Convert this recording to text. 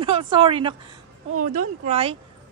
No, sorry. No. Oh, don't cry.